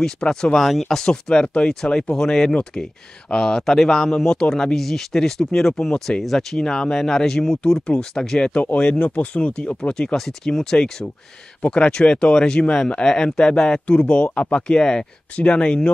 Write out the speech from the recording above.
Zpracování a software to je celé pohonné jednotky. Tady vám motor nabízí 4 stupně do pomoci. Začínáme na režimu Tour Plus, takže je to o jedno posunutý oproti klasickému CXu. Pokračuje to režimem eMTB Turbo a pak je přidaný.